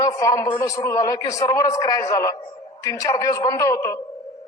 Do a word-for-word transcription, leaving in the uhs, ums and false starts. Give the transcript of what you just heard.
Form भरणं सुरू झालं की सर्व्हरच क्रॅश झाला, तीन चार दिवस बंद होतं.